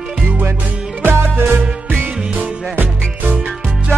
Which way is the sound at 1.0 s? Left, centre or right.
Right.